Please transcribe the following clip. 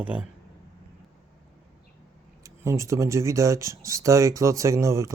Nie wiem, czy to będzie widać. Stary klocek, nowy klocek.